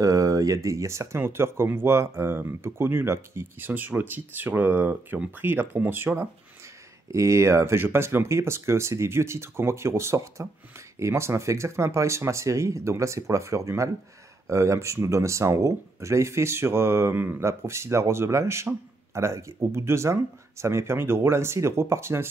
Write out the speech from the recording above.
Il y a certains auteurs qu'on voit un peu connus là, qui sont sur le titre, qui ont pris la promotion là. Et enfin, je pense qu'ils l'ont pris parce que c'est des vieux titres qu'on voit qui ressortent. Et moi, ça m'a fait exactement pareil sur ma série. Donc là, c'est pour la Fleur du Mal. Et en plus, il nous donne 100 euros. Je l'avais fait sur la prophétie de la Rose Blanche. Au bout de 2 ans, ça m'a permis de relancer. Il est reparti dans le